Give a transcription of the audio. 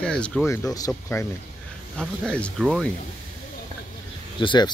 Is growing. Don't stop climbing. Africa is growing. Joseph.